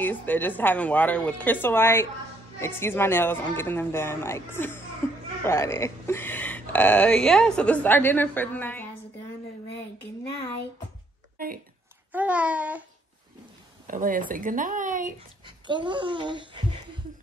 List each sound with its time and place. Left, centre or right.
0.0 s speech: centre
11.3 s a sound: right
12.1 s speech: centre
13.8 s speech: right